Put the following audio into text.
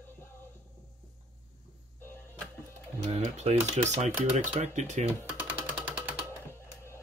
And then it plays just like you would expect it to.